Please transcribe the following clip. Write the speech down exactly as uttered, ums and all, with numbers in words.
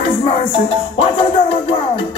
His mercy. Watch the girl go on.